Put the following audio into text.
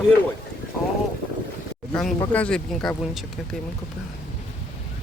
О, а ну покажи мені кавунчик, який ми купили.